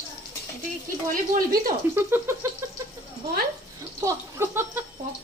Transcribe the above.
এটাকে কি বলে বলবি তো? বল।